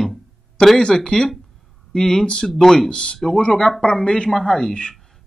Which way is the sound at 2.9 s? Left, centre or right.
Left.